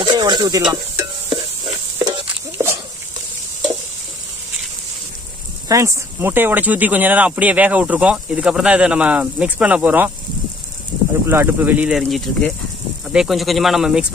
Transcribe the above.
முட்டையை உடச்சி ஊற்றிடலாம். ஃப்ரெண்ட்ஸ், முட்டையை உடச்சி ஊற்றி கொஞ்ச நேரம் அப்படியே வேக விட்டுருக்கோம். இதுக்கப்புறம் தான் இதை நம்ம மிக்ஸ் பண்ண போகிறோம். அதுக்குள்ளே அடுப்பு வெளியில் எரிஞ்சிட்டு இருக்கு. அப்படியே கொஞ்சம் கொஞ்சமாக நம்ம மிக்ஸ்.